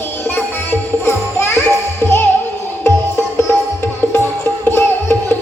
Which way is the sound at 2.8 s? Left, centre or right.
Left.